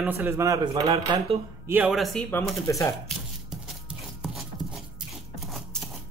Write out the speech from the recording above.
No se les van a resbalar tanto. Y ahora sí, vamos a empezar.